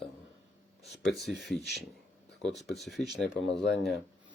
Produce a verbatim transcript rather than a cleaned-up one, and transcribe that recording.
Специфічні. Так от, специфічне помазання.